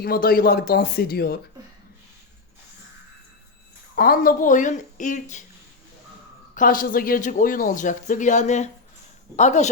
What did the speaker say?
Sigma dayılar dans ediyor. Anla bu oyun ilk karşınıza gelecek oyun olacaktır. Yani arkadaşlar.